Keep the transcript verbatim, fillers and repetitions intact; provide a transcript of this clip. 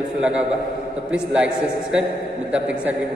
Helpful लगा होगा तो प्लीज़ लाइक से सब्सक्राइब। मिलता है।